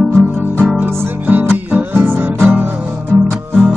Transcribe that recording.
وسمحي لي يا سلامة.